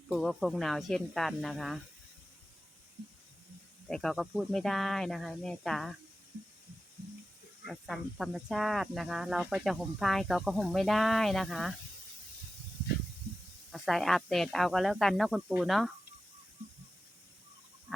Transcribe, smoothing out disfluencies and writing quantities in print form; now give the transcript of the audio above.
ปู่ก็คงหนาวเช่นกันนะคะ แต่เขาก็พูดไม่ได้นะคะ แม่จ๋า ธรรมชาตินะคะ เราก็จะห่มผ้าให้เขาก็ห่มไม่ได้นะคะ อาศัยอาบแดดเอาก็แล้วกันเนาะคุณปู่เนาะ